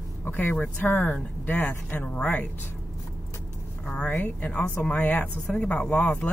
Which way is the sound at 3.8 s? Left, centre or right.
Centre.